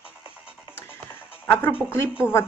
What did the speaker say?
Apropo klipova,